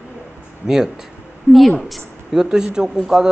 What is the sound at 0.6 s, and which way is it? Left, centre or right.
Speech, centre.